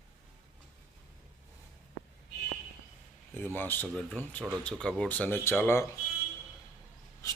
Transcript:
ఇది master bedroom చూడొచ్చు. Cupboards అనేవి చాలా.